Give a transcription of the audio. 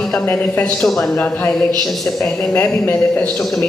का मैनिफेस्टो बन रहा था इलेक्शन से पहले, मैं भी मैनिफेस्टो कमेटी।